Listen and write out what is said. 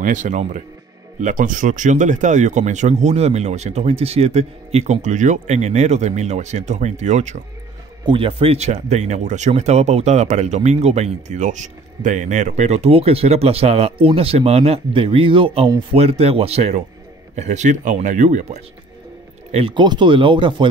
Ese nombre. La construcción del estadio comenzó en junio de 1927 y concluyó en enero de 1928, cuya fecha de inauguración estaba pautada para el domingo 22 de enero, pero tuvo que ser aplazada una semana debido a un fuerte aguacero, es decir, a una lluvia, pues. El costo de la obra fue